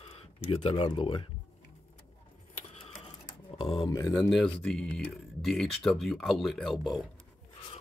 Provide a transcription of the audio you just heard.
You get that out of the way. And then there's the DHW outlet elbow.